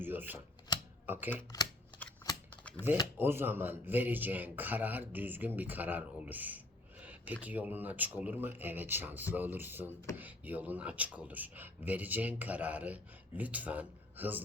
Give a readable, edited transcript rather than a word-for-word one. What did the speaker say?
Uyuyorsan. Okey? Ve o zaman vereceğin karar düzgün bir karar olur. Peki yolun açık olur mu? Evet, şanslı olursun. Yolun açık olur. Vereceğin kararı lütfen hızlı.